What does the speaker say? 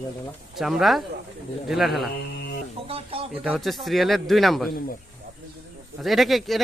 চামড়া ঢিলা ঢালা। এটা হচ্ছে সিরিয়ালের 2 নাম্বার। আচ্ছা, এটা